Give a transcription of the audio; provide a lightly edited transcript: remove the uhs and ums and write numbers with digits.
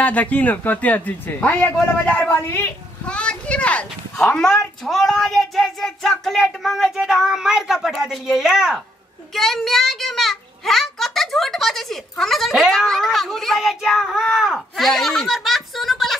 देखी न कते अथी छै। हां ये गोल बाजार वाली। हां की भेल? हमर छोड़ा जे छै से चॉकलेट मांगे छै त अहाँ मारि के पठा देलियै ये। गे म्या गे म्या, हैं कते झूठ बजै छी हमरा जन। ए अहाँ झूठ बजै छी अहाँ। हमर बात सुनू पहिले।